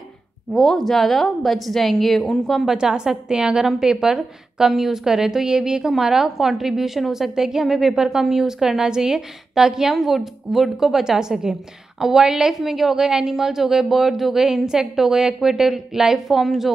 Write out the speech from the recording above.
वो ज़्यादा बच जाएंगे, उनको हम बचा सकते हैं अगर हम पेपर कम यूज़ करें। तो ये भी एक हमारा कंट्रीब्यूशन हो सकता है कि हमें पेपर कम यूज़ करना चाहिए ताकि हम वुड को बचा सकें। अब वाइल्ड लाइफ में क्या हो गए, एनिमल्स हो गए, बर्ड्स हो गए, इंसेक्ट हो गए, aquatic life forms हो।